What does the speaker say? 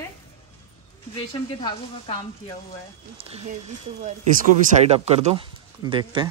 रेशम के धागों का काम किया हुआ है। हेवी तो वर्क। इसको भी साइड अप कर दो, देखते हैं।